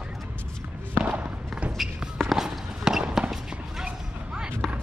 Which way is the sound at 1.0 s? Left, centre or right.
Right.